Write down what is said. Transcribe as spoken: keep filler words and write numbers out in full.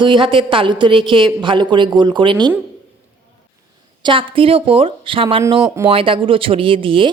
দুই হাতের তালুতে রেখে ভালো করে গোল করে নিন। চাকতির ওপর সামান্য ময়দা গুঁড়ো ছড়িয়ে দিয়ে।